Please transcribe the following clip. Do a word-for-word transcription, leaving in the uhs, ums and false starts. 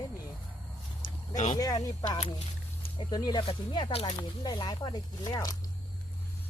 นี่ ได้อีกแล้วนี่ปลานี่ ไอ้ตัวนี้แล้วก็สิเมียตลาดนี่มันได้หลายพอได้กินแล้ว